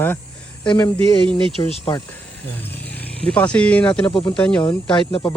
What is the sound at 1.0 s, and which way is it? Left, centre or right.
Speech, centre.